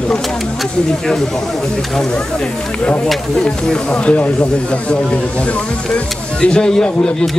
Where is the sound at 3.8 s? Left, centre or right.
Left.